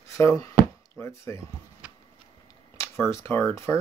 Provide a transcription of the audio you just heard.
So, let's see. First card first.